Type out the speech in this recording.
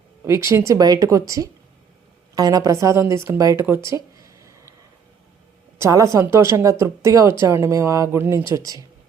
వీక్షించి బయటకు వచ్చి ఆయన ప్రసాదం తీసుకుని బయటకు వచ్చి చాలా సంతోషంగా తృప్తిగా వచ్చామండి మేము ఆ గుడి నుంచి వచ్చి.